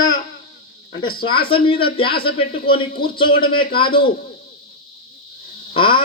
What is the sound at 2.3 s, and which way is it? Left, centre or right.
Speech, left.